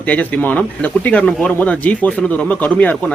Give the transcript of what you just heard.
தேஜஸ் விமானம். இந்த குட்டிகரணம் போகும்போது அந்த ஜி ஃபோர்ஸ் ரொம்ப கடுமையா இருக்கும்.